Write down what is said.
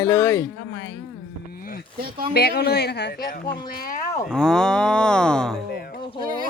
เลย เข้าใหม่ แบกเอาเลยนะคะ แกะกล่องแล้ว อ๋อ โอ้โห